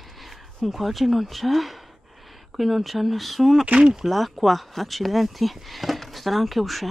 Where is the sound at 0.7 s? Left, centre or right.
Centre.